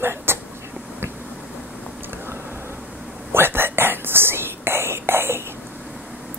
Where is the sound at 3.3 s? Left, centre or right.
Right.